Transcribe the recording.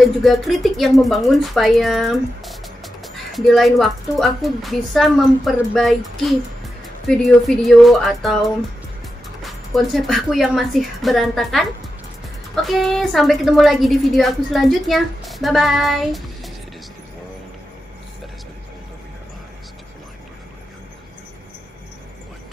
Dan juga kritik yang membangun supaya di lain waktu aku bisa memperbaiki video-video atau konsep aku yang masih berantakan. Oke, sampai ketemu lagi di video aku selanjutnya. Bye-bye. It is the world that has been pulled over your eyes to blind you from the truth. What?